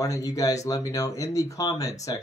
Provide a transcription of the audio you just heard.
Why don't you guys let me know in the comment section.